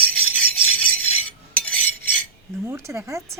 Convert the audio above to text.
ধুমো উঠছে, দেখা যাচ্ছে।